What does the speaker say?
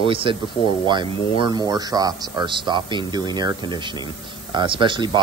Always said before why more and more shops are stopping doing air conditioning, especially.